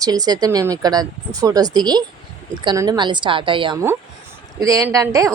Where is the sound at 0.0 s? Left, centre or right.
Centre.